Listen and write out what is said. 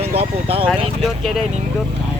Gwapo tao. Ah, nindot kay day, nindot.